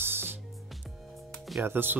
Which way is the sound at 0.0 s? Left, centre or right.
Right.